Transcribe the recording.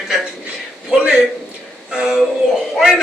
ফলে হয় না।